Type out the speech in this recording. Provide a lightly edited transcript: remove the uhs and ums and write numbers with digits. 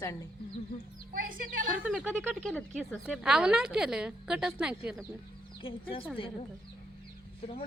खरं तुम्ही कधी कट केलं केस सेप? अहो, नाही केलं, कटच नाही केलं मी. घ्यायचं असते. तुला.